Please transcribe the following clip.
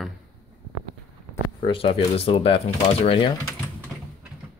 First off, you have this little bathroom closet right here.